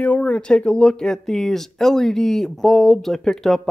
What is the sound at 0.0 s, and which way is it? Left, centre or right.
Speech, left.